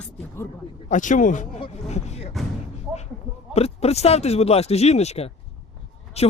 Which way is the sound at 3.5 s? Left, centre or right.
Left.